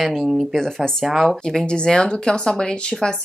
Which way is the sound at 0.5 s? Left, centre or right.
Centre.